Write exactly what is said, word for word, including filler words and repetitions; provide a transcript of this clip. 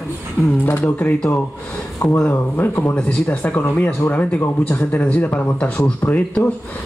Dando crédito como, bueno, como necesita esta economía, seguramente, como mucha gente necesita para montar sus proyectos.